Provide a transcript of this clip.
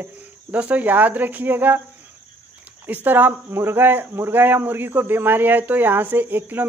दोस्तों याद रखिएगा, इस तरह मुर्गा या मुर्गी को बीमारी आए तो यहाँ से 1 किलोमीटर।